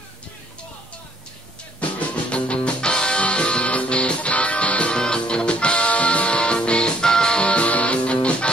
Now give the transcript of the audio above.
(no speech)